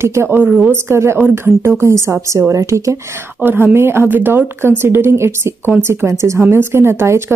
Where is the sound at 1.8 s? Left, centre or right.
Right.